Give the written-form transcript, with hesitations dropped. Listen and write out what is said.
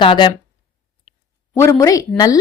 ஒரு முறை நல்ல